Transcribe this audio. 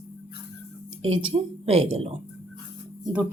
এই যে হয়ে গেল। দুটো।